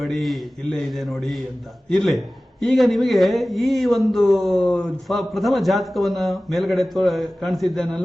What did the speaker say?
ಇಲ್ಲೇ ಇದೆ ನೋಡಿ ಅಂತ. ಇರಲಿ, ಈಗ ನಿಮಗೆ ಈ ಒಂದು ಪ್ರಥಮ ಜಾತಕವನ್ನು ಮೇಲ್ಗಡೆ ಕಾಣಿಸಿದ್ದೇನಲ್ಲ.